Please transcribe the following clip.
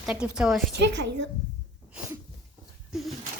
Taki w całości. Czekaj.